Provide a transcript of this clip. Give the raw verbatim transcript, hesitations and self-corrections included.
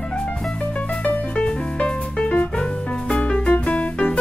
(no speech)